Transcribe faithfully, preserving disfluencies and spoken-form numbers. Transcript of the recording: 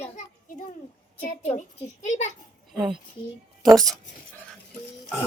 ಇದು. ಹ್ಞೂ, ತೋರ್ಸು.